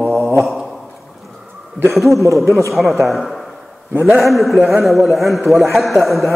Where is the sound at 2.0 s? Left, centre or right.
Right.